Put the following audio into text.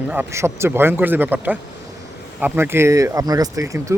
সবচেয়ে ভয়ঙ্কর যে ব্যাপারটা, আপনার কাছ থেকে কিন্তু।